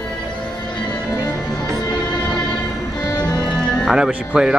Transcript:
I know, but she played it